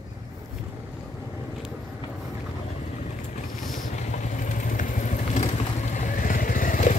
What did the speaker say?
(no speech)